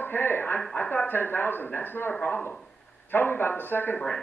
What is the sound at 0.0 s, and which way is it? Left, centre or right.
Speech, left.